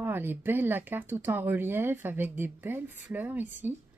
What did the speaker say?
Oh, elle est belle la carte, tout en relief, avec des belles fleurs ici.